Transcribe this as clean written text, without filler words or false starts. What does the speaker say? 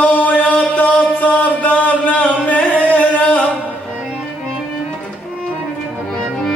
Ata tsar dar la mera.